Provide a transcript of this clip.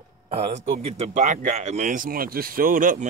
Let's go get the bot guy, man. Someone just showed up, man.